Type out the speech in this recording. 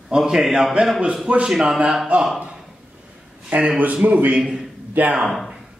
Okay, now Bennett was pushing on that up, and it was moving down.